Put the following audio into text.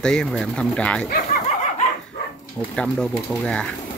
Tí em về em thăm trại. 100 đôi bồ câu gà.